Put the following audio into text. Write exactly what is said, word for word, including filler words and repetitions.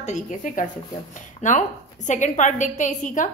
तरीके से कर सकते हो। Now second part देखते हैं इसी का।